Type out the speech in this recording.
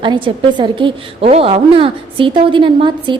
అని చెప్పేసరికి, ఓ అవునా, సీత వదినమ్మా.